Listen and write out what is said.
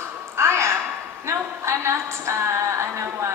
I am. No, I'm not. I know.